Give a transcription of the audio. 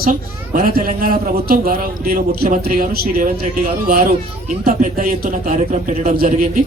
మన తెలంగాణ ప్రభుత్వం గౌరవనీయులు ముఖ్యమంత్రి గారు శ్రీ రేవంత్ రెడ్డి గారు వారు ఇంత పెద్ద ఎత్తున కార్యక్రమం పెట్టడం జరిగింది.